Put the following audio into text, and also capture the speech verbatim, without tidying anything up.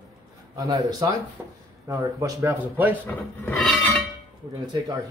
On either side. Now our combustion baffle's in place. We're gonna take our